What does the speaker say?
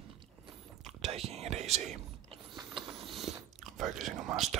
Taking it easy, focusing on my studies.